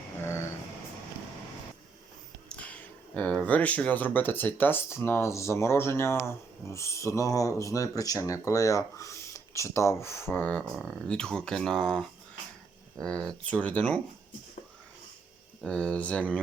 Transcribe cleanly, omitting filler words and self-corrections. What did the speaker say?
Вирішив я зробити цей тест на замороження з одної причини. Коли я читав відгуки на цю рідину зимню.